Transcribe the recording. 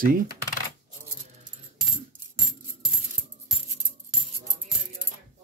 See?